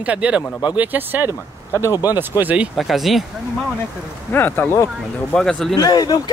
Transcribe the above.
Brincadeira, mano. O bagulho aqui é sério, mano. Tá derrubando as coisas aí da casinha? É animal, né, cara? Não, tá louco, mano. Derrubou a gasolina. Ei, não.